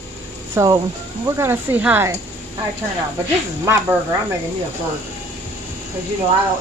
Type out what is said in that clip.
So we're gonna see how it turned out. But this is my burger. I'm making me a burger. Because you know, I don't